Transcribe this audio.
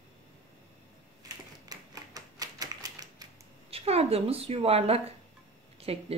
Çıkardığımız yuvarlak kekleri.